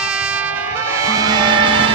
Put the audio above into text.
(no speech)